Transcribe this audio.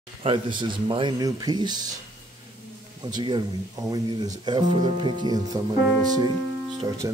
All right, this is My New Peace. Once again, all we need is F with our pinky and thumb on middle C. Starts at